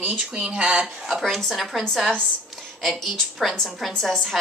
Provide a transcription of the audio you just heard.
Each queen had a prince and a princess, and each prince and princess